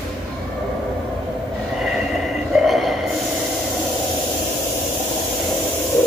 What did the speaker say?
(no speech)